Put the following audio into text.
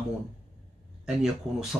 أن يكونوا.